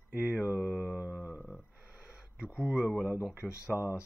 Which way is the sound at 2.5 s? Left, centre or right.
Centre.